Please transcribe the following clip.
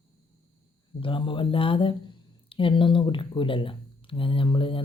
ഇതാകുമ്പോൾ വല്ലാതെ എണ്ണ ഒന്നും കുടിക്കൂലല്ലോ. അങ്ങനെ നമ്മൾ ഞാൻ.